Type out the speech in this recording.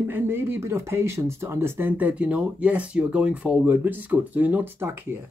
And maybe a bit of patience to understand that, you know, yes, you're going forward, which is good. So you're not stuck here.